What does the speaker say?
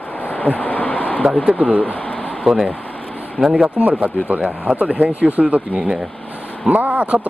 だれてくるとね、何が困るかというとね、後で編集するときにね、まあカット。